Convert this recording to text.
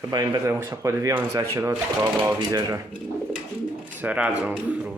Chyba im będę musiał podwiązać lotko, bo widzę, że se radzą.